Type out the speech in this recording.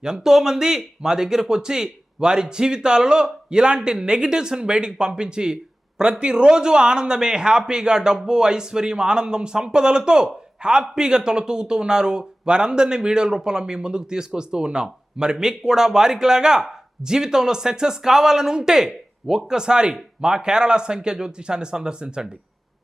ఎంతోమంది మా దగ్గరకు వచ్చి వారి జీవితాలలో ఇలాంటి నెగిటివ్స్ని బయటికి పంపించి ప్రతిరోజు ఆనందమే, హ్యాపీగా డబ్బు, ఐశ్వర్యం, ఆనందం, సంపదలతో హ్యాపీగా తొలతూగుతూ ఉన్నారు. వారందరినీ వీడియోల రూపంలో మీ ముందుకు తీసుకొస్తూ ఉన్నాం. మరి మీకు కూడా వారికిలాగా జీవితంలో సక్సెస్ కావాలని ఉంటే ఒక్కసారి మా కేరళ సంఖ్య జ్యోతిషాన్ని సందర్శించండి.